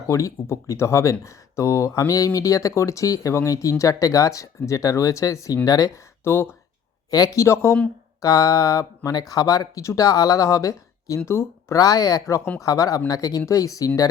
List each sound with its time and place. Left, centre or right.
0.1 s speech: left
6.2 s speech: left
8.2 s speech: left
11.3 s speech: left
11.8 s speech: left